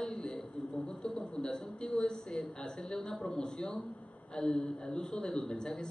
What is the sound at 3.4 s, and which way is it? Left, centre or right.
Speech, centre.